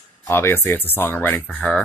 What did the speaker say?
Obviously, it's a song I'm writing for her.